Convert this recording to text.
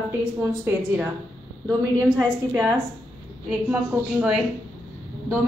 Teaspoon सफ़ेद ज़ीरा, 2 medium size की प्याज, 1 मग कुकिंग ऑयल, 2।